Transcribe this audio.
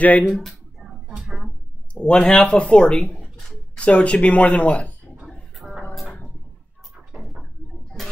Jaden? A half. 1/2 of 40. So it should be more than what?